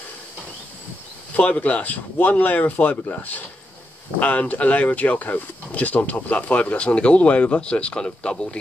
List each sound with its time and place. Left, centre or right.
1.4 s speech: left